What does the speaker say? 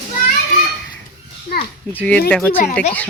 জুইয়ের দেখো চুলটা কি।